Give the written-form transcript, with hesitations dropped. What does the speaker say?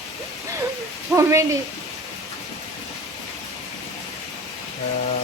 Comedy.